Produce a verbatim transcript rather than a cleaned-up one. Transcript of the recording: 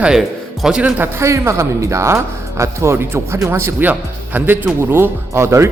타일, 거실은 다 타일 마감입니다. 아트월 위쪽 활용하시고요. 반대쪽으로 어, 넓